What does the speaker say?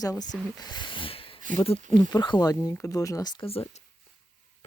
Взяла собі. Бо тут, ну, прохладненько, должна сказати.